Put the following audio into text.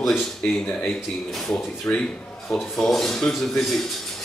Published in 1843-44, includes a visit